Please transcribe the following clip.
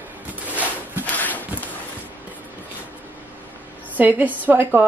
So this is what I got.